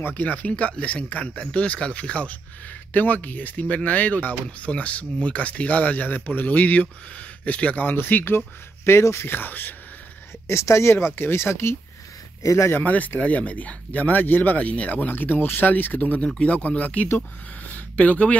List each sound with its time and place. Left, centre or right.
0.1 s speech: left
8.8 s speech: left
10.4 s speech: left
12.4 s speech: left
12.8 s speech: left
17.6 s a sound: left